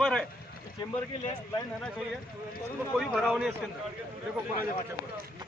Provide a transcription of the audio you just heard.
है, चेम्बर की लाइन होना चाहिए, उसमें कोई भराव नहीं है इसके अंदर। देखो पूरा देखो चेम्बर।